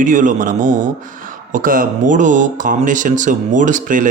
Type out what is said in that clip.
వీడియోలో మనము ఒక 3 కాంబినేషన్స్, 3 స్ప్రేలు.